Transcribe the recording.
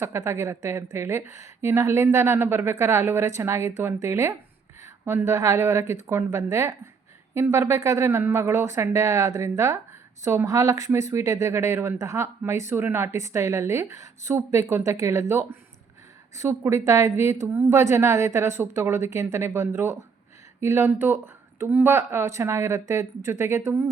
ಸಖತ್ತಾಗಿರುತ್ತೆ ಅಂಥೇಳಿ. ಇನ್ನು ಅಲ್ಲಿಂದ ನಾನು ಬರ್ಬೇಕಾದ್ರೆ ಆಲೂವೆರ ಚೆನ್ನಾಗಿತ್ತು ಅಂತೇಳಿ ಒಂದು ಆಲೂವೆರ ಕಿತ್ಕೊಂಡು ಬಂದೆ. ಇನ್ನು ಬರಬೇಕಾದ್ರೆ ನನ್ನ ಮಗಳು ಸಂಡೇ ಆದ್ದರಿಂದ ಮಹಾಲಕ್ಷ್ಮಿ ಸ್ವೀಟ್ ಎದುರುಗಡೆ ಇರುವಂತಹ ಮೈಸೂರು ನಾಟಿ ಸ್ಟೈಲಲ್ಲಿ ಸೂಪ್ ಬೇಕು ಅಂತ ಕೇಳಿದ್ಲು. ಸೂಪ್ ಕುಡಿತಾ ಇದ್ವಿ. ತುಂಬ ಜನ ಅದೇ ಥರ ಸೂಪ್ ತೊಗೊಳೋದಕ್ಕೆ ಅಂತಲೇ ಬಂದರು. ಇಲ್ಲಂತೂ ತುಂಬ ಚೆನ್ನಾಗಿರುತ್ತೆ, ಜೊತೆಗೆ ತುಂಬ.